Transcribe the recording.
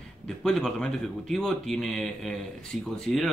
Después el Departamento Ejecutivo tiene, si considera